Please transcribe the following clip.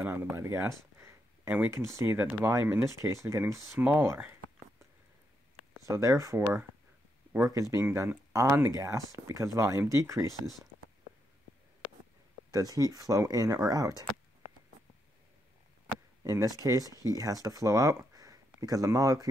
Done by the gas, and we can see that the volume in this case is getting smaller. So therefore, work is being done on the gas because volume decreases. Does heat flow in or out? In this case, heat has to flow out because the molecules